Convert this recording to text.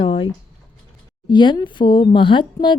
M for Mahatma.